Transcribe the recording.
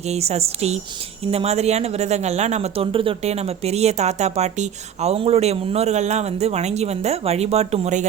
சஷ்டி இந்த மாதிரியான விரதங்கள்லாம் நம்ம தொன்று தொட்டே நம்ம பெரிய தாத்தா பாட்டி அவங்களுடைய முன்னோர்கள்லாம் வந்து வணங்கி வந்த வழிபாட்டு முறைகள்.